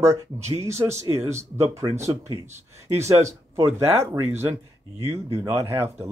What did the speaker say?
Jesus is the Prince of Peace. He says, for that reason, you do not have to